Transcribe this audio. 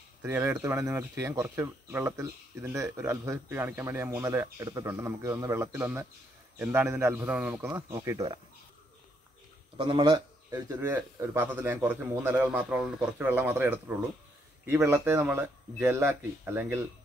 ഇത്തിരി ഇല എടുത്ത് വേണമെങ്കിൽ നിങ്ങൾക്ക് ചെയ്യാം. കുറച്ച് വെള്ളത്തിൽ ഇതിന്റെ ഒരു അത്ഭുതശക്തി കാണിക്കാൻ വേണ്ടി ഞാൻ 3 ഇല എടുത്തിട്ടുണ്ട്. നമുക്കിതൊന്ന് വെള്ളത്തിലൊന്ന് എന്താണ് ഇതിന്റെ അത്ഭുതമെന്ന് നമുക്കൊന്ന് നോക്കിയിട്ട് വരാം. അപ്പം നമ്മൾ ചെറിയ ഒരു പാത്രത്തിൽ ഞാൻ കുറച്ച് 3 ഇലകൾ മാത്രമുള്ള കുറച്ച് വെള്ളം മാത്രമേ എടുത്തിട്ടുള്ളൂ. ഈ വെള്ളത്തെ നമ്മൾ ജെല്ലാക്കി അല്ലെങ്കിൽ